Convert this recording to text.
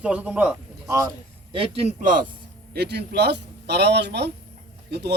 পারছো তোমরা? আর 18+ তারাও আসবা, কিন্তু।